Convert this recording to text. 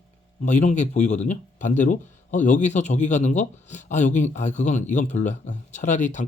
막 이런 게 보이거든요. 반대로 여기서 저기 가는 거, 아 여기, 아 그거는 이건 별로야. 차라리.